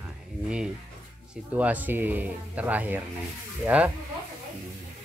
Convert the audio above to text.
Nah, ini situasi terakhir nih ya.